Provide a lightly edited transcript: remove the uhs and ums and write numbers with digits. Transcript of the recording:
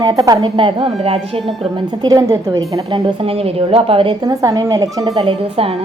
നേരത്തെ പറഞ്ഞിട്ടുണ്ടായിരുന്നു നമ്മുടെ രാജേഷേട്ടനും കുടുംബൻസും തിരുവനന്തപുരത്ത് പോയിരിക്കണം. അപ്പോൾ 2 ദിവസം കഴിഞ്ഞ് വരുള്ളൂ. അപ്പോൾ അവരെത്തുന്ന സമയം ഇലക്ഷന്റെ തലേ ദിവസമാണ്.